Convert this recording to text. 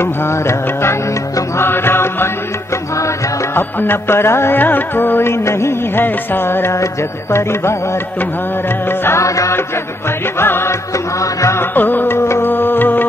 तुम्हारा, तन तुम्हारा मन तुम्हारा, अपना पराया कोई नहीं है, सारा जग परिवार तुम्हारा, सारा जग परिवार तुम्हारा। ओ।